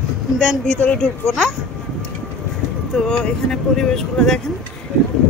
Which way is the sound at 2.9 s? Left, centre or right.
Centre.